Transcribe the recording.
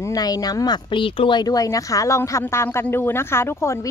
ในน้ำหมักปลีกล้วยด้วยนะคะ ลองทำตามกันดูนะคะ ทุกคน